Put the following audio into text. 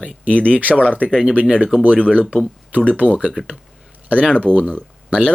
ഈ ദീക്ഷ വളർത്തിക്കഴിഞ്ഞ് പിന്നെ എടുക്കുമ്പോൾ ഒരു വെളുപ്പും തുടിപ്പും ഒക്കെ കിട്ടും. അതിനാണ് പോകുന്നത്. നല്ല.